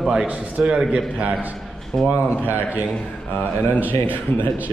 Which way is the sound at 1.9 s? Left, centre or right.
Centre.